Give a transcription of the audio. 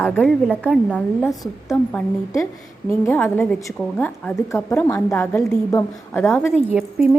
அகல் விளக்கை நல்லா சுத்தம் பண்ணிவிட்டு நீங்கள் அதில் வச்சுக்கோங்க. அதுக்கப்புறம் அந்த அகல் தீபம், அதாவது எப்பயுமே.